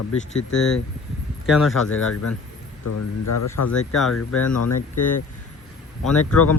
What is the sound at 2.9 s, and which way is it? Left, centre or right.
Speech, left.